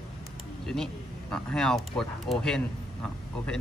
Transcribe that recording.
ຢູ່ນີ້ເນາະ ໃຫ້ເຮົາກົດ Open ເນາະ Open.